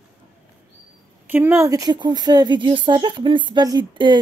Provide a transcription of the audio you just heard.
كما قلت لكم في فيديو سابق، بالنسبة.